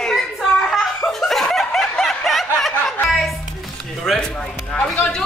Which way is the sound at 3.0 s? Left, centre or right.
Centre.